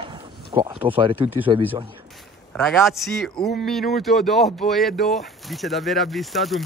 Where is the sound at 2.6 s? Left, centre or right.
Centre.